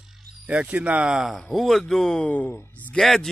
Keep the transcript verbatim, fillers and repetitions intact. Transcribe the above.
É aqui na Rua dos Guedes.